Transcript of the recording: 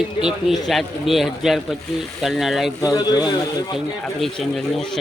21/7/2025. તલના લાઈવ ભાવ જોવા માટે થઈને આપણી ચેનલને.